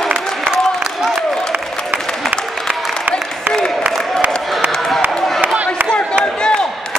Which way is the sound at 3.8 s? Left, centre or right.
Right.